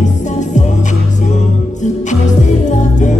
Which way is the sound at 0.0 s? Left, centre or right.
Left.